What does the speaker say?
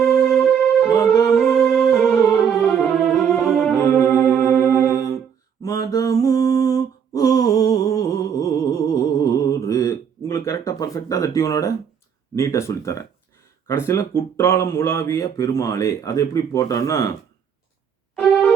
மதமூறு மதமூறு. உங்களுக்கு கரெக்டாக பர்ஃபெக்டாக அந்த டியூனோட நீட்டாக சொல்லித்தரேன். கடைசியில் குற்றாலம் உலாவிய பெருமாளே, அது எப்படி போட்டோன்னா.